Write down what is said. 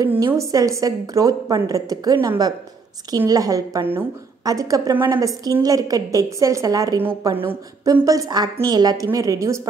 New செல்ஸை growth பண்ணுறதுக்கு நம்ம ஸ்கின்ல ஹெல்ப் பண்ணும். அதுக்கப்புறமா நம்ம ஸ்கின்ல இருக்க டெட் செல்ஸ் எல்லாம் ரிமூவ் பண்ணும். பிம்பிள்ஸ், ஆக்னி எல்லாத்தையுமே ரெடியூஸ்.